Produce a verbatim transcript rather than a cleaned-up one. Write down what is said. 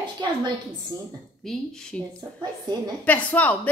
Acho que é as mães que ensinam. Vixe. É, só pode ser, né? Pessoal,